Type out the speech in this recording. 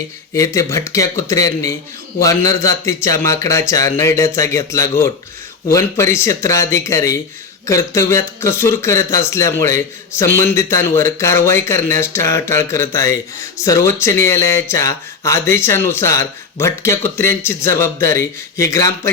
येथे भटक्या कुत्र्यांनी वानर जातीच्या माकडाच्या नरड्याचा घेतला घोट. वन परिक्षेत्र अधिकारी कर्तव्यात कसूर करत असल्यामुळे संबंधितांवर कारवाई करण्यास टाळाटाळ करत आहे. सर्वोच्च न्यायालयाच्या आदेशानुसार भटक्या कुत्र्यांची जबाबदारी ही ग्रामपंचायत.